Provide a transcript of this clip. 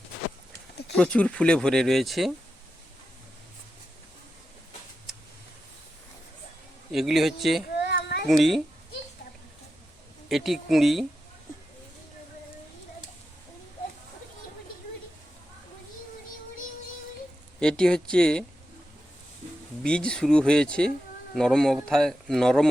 প্রচুর ফুলে ভরে রয়েছে। এগুলি হচ্ছে কুঁড়ি, এটি কুঁড়ি। এটি হচ্ছে বীজ শুরু হয়েছে নরম অবস্থায়, নরম।